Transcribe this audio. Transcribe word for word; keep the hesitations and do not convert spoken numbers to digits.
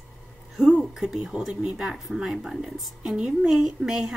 Who could be holding me back from my abundance? And you may, may have